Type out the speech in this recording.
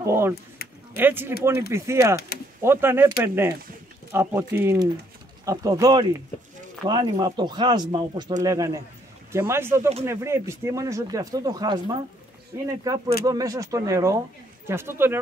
Λοιπόν, έτσι λοιπόν η Πυθία όταν έπαιρνε από το δόρυ το άνοιγμα, από το χάσμα όπως το λέγανε, και μάλιστα το έχουν βρει επιστήμονες ότι αυτό το χάσμα είναι κάπου εδώ μέσα στο νερό και αυτό το νερό.